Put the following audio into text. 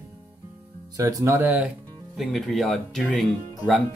So it's not a thing that we are doing grumpy.